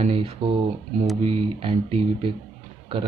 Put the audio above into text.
मैंने इसको movie and TV पे कर।